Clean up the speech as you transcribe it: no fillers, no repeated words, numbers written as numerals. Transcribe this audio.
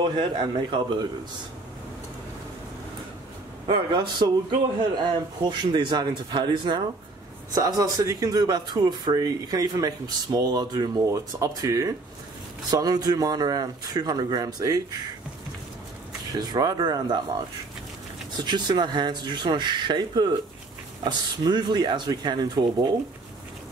Ahead and make our burgers. Alright guys, so we'll go ahead and portion these out into patties now. So as I said, you can do about 2 or 3, you can even make them smaller, do more, it's up to you. So I'm going to do mine around 200 grams each, which is right around that much. So just in our hands, you just want to shape it as smoothly as we can into a ball.